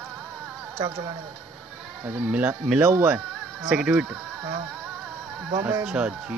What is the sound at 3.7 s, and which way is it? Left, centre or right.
Speech, centre.